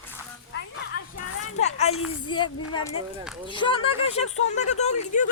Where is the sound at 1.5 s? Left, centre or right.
Centre.